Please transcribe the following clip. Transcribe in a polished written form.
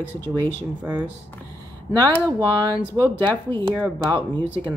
Situation first. Nine of Wands, we'll definitely hear about music in